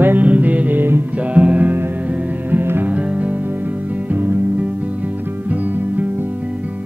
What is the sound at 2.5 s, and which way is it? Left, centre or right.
Music, right.